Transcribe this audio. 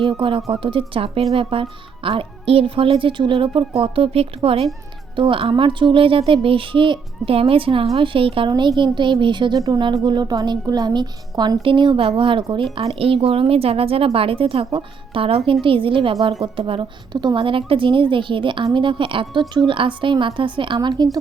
করা কত যে চাপের ব্যাপার, আর এর ফলে যে চুলের ওপর কত এফেক্ট পড়ে। তো আমার চুলে যাতে বেশি ড্যামেজ না হয় সেই কারণেই কিন্তু এই ভেষজ টোনারগুলো, টনিকগুলো আমি কন্টিনিউ ব্যবহার করি। আর এই গরমে যারা যারা বাড়িতে থাকো তারাও কিন্তু ইজিলি ব্যবহার করতে পারো। তো তোমাদের একটা জিনিস দেখিয়ে দিই, আমি দেখো এত চুল আঁচড়াই, মাথা আঁচড়াই, আমার কিন্তু।